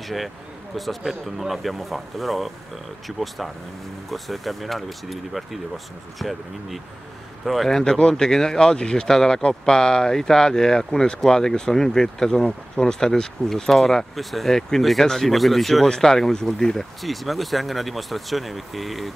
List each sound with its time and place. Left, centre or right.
0.0 s speech: centre
7.7 s speech: centre
17.0 s speech: centre